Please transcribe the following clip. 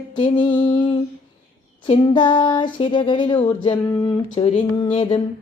നീ ചിന്താശിരകളിലൂർജം ചൊരിഞ്ഞതും.